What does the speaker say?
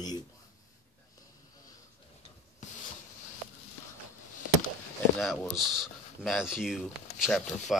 You. And that was Matthew chapter 5.